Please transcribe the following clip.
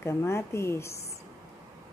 Kamatis.